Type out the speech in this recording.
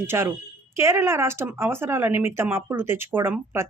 కేరళ రాష్ట్రం అవసరాల నిమిత్తం అప్పులు తెచ్చుకోవడం.